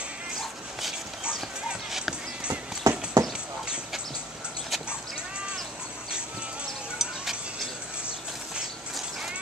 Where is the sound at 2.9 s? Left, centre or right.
Right.